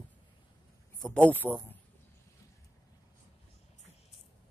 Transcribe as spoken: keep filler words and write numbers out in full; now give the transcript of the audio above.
For both of them.